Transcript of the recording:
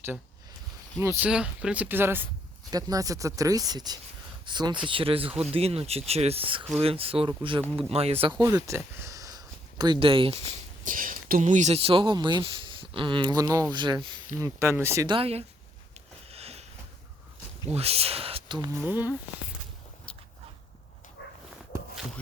Ну, це, в принципі, зараз 15:30. Сонце через годину чи через хвилин 40 вже має заходити, по ідеї. Тому із-за цього воно вже, ну, певно, сідає. Ось, тому.